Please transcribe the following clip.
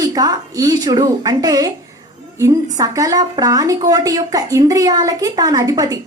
ఇక ఈశుడు అంటే సకల ప్రాణికోటి యొక్క ఇంద్రియాలకి తాను అధిపతి.